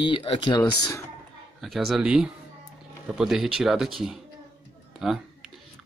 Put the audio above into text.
E aquelas ali, pra poder retirar daqui, tá?